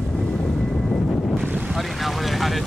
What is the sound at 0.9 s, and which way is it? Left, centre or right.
Boat, centre.